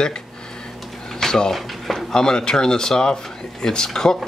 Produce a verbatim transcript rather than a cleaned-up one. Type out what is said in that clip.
Thick. So I'm gonna turn this off. It's cooked.